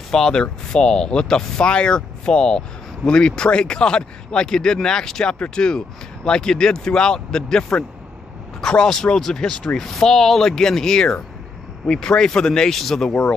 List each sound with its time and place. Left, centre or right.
0.1 s speech: centre